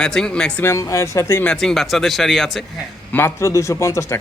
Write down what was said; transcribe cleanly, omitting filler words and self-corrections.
Matching maximum এর সাথেই matching বাচ্চাদের শাড়ি আছে, মাত্র 250 টাকা।